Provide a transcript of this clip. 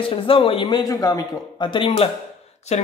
தான் உங்கள் இமேஜும் காமிக்கும், அது தெரியும்ல? சரி.